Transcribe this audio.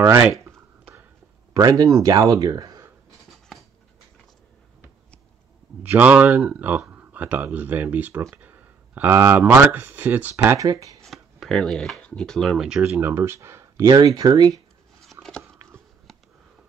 All right. Brendan Gallagher. John, oh, I thought it was Vanbiesbrouck. Mark Fitzpatrick. Apparently I need to learn my jersey numbers. Yari Curry.